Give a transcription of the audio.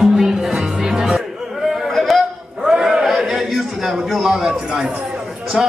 Get used to that. We'll do a lot of that tonight. So.